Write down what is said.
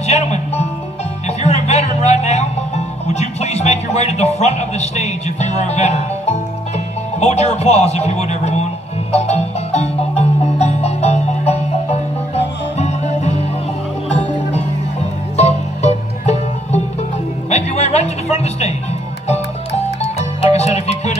Gentlemen, if you're a veteran right now, would you please make your way to the front of the stage if you are a veteran? Hold your applause if you would, everyone. Make your way right to the front of the stage. Like I said, if you could,